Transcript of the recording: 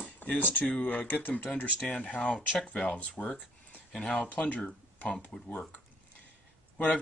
is to get them to understand how check valves work and how a plunger pump would work. What I've